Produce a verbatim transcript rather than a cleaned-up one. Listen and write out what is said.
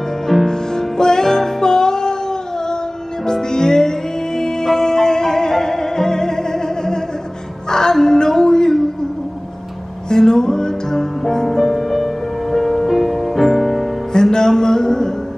When fall nips the air, I know you in autumn, and I must.